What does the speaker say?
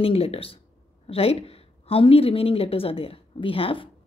Letters, right? How many remaining letters are there? We have